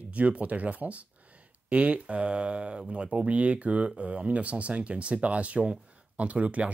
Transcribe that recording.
Dieu protège la France. Et vous n'aurez pas oublié qu'en 1905, il y a une séparation entre le clergé.